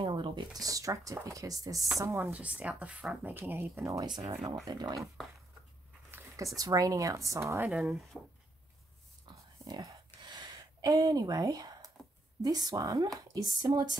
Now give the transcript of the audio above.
A little bit distracted because there's someone just out the front making a heap of noise. I don't know what they're doing because it's raining outside and yeah. Anyway, this one is similar to